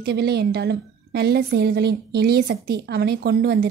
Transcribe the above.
என்றாலும் நல்ல செயல்களின் எளிய சக்தி அவனை கொண்டு வந்திருந்தது.